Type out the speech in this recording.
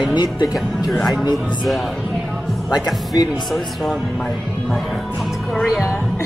I need to take a picture. I need this, like a feeling so strong in my heart. Come to Korea.